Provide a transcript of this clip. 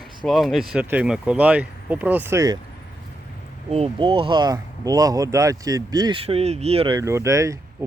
Славний святий Миколай, попроси у Бога благодаті більшої віри людей.